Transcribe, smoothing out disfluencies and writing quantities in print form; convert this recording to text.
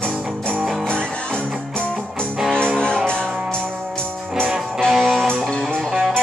To find out, I found out.